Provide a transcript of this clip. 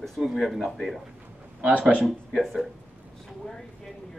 As soon as we have enough data. Last question. Yes, sir. So where are you getting your